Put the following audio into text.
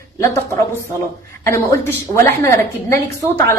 لا تقربوا الصلاة. أنا ما قلتش ولا إحنا ركبنا لك صوت على.